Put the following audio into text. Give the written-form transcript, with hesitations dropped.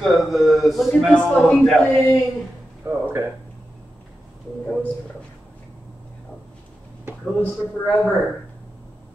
The Look at this smell of fucking death. thing. Oh, okay. It goes for forever.